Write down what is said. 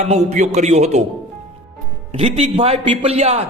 ઉપયોગ કર્યો હતો. રિતિકભાઈ પીપલિયા.